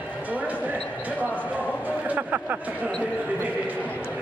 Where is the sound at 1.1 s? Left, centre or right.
Left.